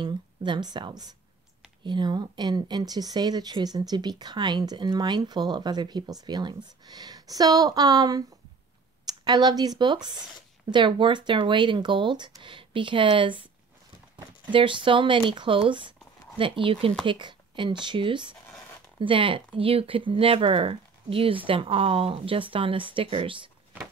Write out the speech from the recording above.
Themselves, you know, and to say the truth and to be kind and mindful of other people's feelings. So, I love these books. They're worth their weight in gold because there's so many clothes that you can pick and choose that you could never use them all just on the stickers.